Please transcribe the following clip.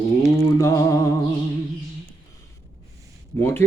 না। মঠে।